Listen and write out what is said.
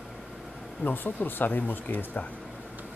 Nosotros sabemos que está.